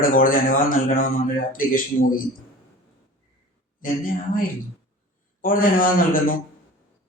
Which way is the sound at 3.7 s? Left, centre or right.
Left.